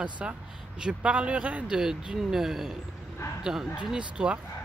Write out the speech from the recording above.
À ça, je parlerai d'une histoire.